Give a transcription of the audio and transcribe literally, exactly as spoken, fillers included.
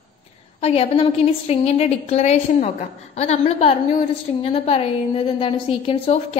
Okay, അപ്പോൾ നമുക്കിനി സ്ട്രിങ്ങിന്റെ declaration നോക്കാം. അപ്പോൾ നമ്മൾ പറഞ്ഞു ഒരു സ്ട്രിങ് എന്ന് പറയുന്നത് എന്താണ്? Sequence of.